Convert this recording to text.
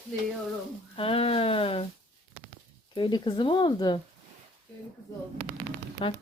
Diyorum. Ha. Köylü kızı mı oldu? Köylü kızı oldum. Bak.